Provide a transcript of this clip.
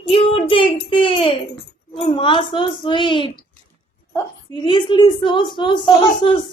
Cute দেখতে। ও মা, so sweet, seriously, so so so so.